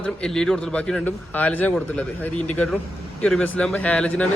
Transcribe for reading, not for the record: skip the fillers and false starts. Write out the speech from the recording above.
മാത്രം LED കൊടുത്തുള്ളൂ, ബാക്കി രണ്ടും ഹാലജൻ കൊടുത്തുള്ളത്. അതായത് ഇൻഡിക്കേറ്ററും ഈ റിവേഴ്സ് ലാമ്പ് ഹാലജനാണ്.